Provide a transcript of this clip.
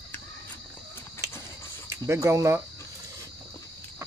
Background la.